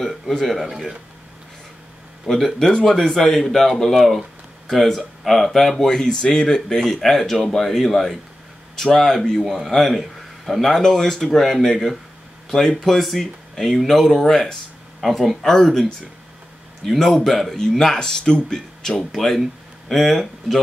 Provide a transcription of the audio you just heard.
Let's hear that again. Well, this is what they say down below, cause Fat Boy, he seen it, then he at Joe Budden, he like, try be 100. I'm not no Instagram nigga. Play pussy, and you know the rest. I'm from Irvington. You know better. You not stupid, Joe Budden. Yeah, Joe.